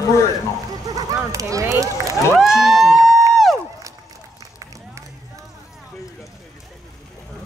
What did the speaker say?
Britnell. Come on, Terry. No cheating.